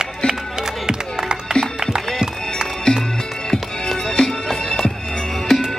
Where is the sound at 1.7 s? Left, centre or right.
Right.